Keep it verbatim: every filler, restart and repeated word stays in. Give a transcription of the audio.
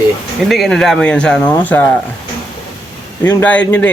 Hindi ka nadami yan sa ano, sa... Yung diet niyo di.